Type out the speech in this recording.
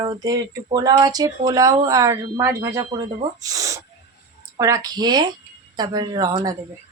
ওদের একটু পোলাও আছে, পোলাও আর মাছ ভাজা করে দেবো, ওরা খেয়ে তারপরে রওনা দেবে।